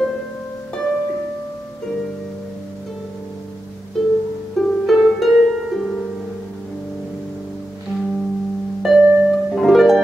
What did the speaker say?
(no speech)